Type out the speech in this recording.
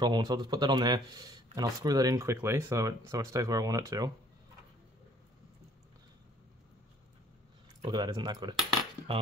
Horn, so I'll just put that on there, and I'll screw that in quickly so it stays where I want it to. Look at that, isn't that good?